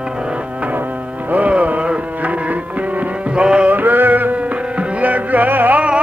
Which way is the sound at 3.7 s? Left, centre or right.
Right.